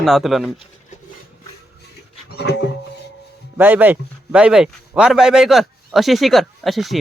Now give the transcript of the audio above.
नाव तुला. Bye bye, bye bye, वार bye bye कर, अशी अशी कर, अशी अशी.